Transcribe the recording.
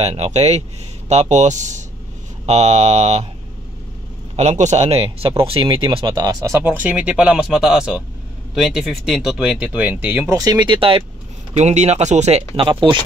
Okay? Tapos, alam ko sa ano eh, sa proximity mas mataas. Sa proximity pala mas mataas oh. 2015 to 2020. Yung proximity type, yung hindi nakasusi, naka-push.